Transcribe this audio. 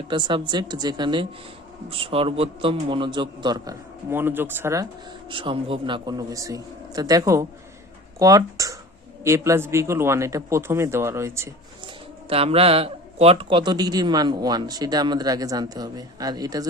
একটা সাবজেক্ট যেখানে সর্বোত্তম মনোযোগ দরকার, মনোযোগ ছাড়া সম্ভব না কোনো কিছুই। তা দেখো, cot A plus B equal 1, এটা প্রথমে দেওয়া রয়েছে। তা আমরা কট কত ডিগ্রির মান 1 সেটা আমাদের আগে জানতে হবে। আর এটা।